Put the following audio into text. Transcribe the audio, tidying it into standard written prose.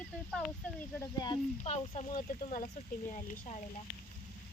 येतोय पाऊस सगळीकडेच आहे आज. पावसामुळे तर तुम्हाला सुट्टी मिळाली शाळेला.